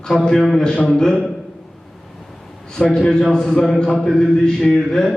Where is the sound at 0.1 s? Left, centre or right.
Centre.